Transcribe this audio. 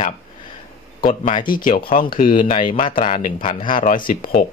ครับ กฎหมายที่เกี่ยวข้องคือในมาตรา 1516